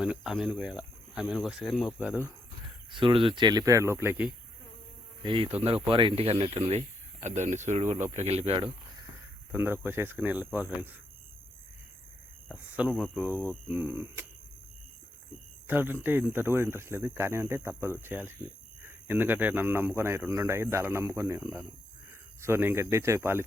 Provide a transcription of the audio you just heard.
ఆమెను కోయాల. ఆమెను కోస్తే కానీ మోపు కాదు. సూర్యుడు చూచి వెళ్ళిపోయాడు లోపలికి. ఏయ్ తొందరగా పోరా ఇంటికి అన్నట్టుంది. అద్దండి, సూర్యుడు కూడా లోపలికి వెళ్ళిపోయాడు. తొందరగా కోసేసుకుని వెళ్ళిపోవాలి ఫ్రెండ్స్. అస్సలు మాకు ఇంతటంటే ఇంతటి కూడా ఇంట్రెస్ట్ లేదు, కానీ అంటే తప్పదు చేయాల్సింది. ఎందుకంటే నన్ను నమ్ముకొని అవి రెండు ఉన్నాయి, దాని నమ్ముకొని నేను ఉన్నాను. సో నేను గడ్డించి అవి పాలు.